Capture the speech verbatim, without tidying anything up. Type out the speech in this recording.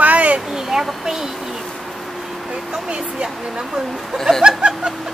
ไป ปีแล้วก็ปีอีก เฮ้ยต้องมีเสียงเลยนะมึง